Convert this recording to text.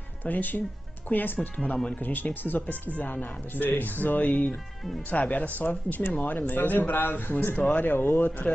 Então a gente conhece muito Turma da Mônica, a gente nem precisou pesquisar nada, a gente não precisou ir, sabe, era só de memória mesmo. Lembrado. Uma história, outra.